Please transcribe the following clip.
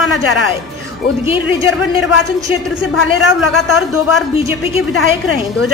माना जा रहा है। उदगीर रिजर्व निर्वाचन क्षेत्र से भालेराव लगातार 2 बार बीजेपी के विधायक रहे।